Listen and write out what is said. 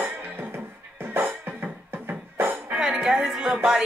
Kind of got his little body.